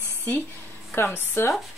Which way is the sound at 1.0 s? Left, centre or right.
Left.